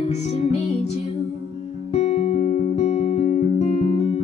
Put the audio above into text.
Nice to meet you.